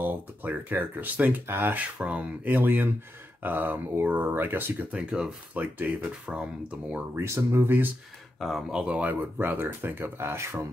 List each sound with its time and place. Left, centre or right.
0.0 s speech: right
4.9 s speech: centre
7.2 s speech: right
8.4 s speech: centre
9.1 s speech: right